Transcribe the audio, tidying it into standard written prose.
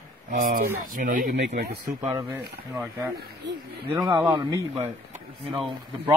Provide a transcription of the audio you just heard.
You know, you can make like a soup out of it, you know, like that. They don't got a lot of meat, but you know, the broth.